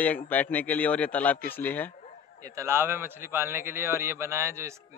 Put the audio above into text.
ये बैठने के लिए और ये तालाब किस लिए है? ये तालाब है मछली पालने के लिए और ये बना है जो इस।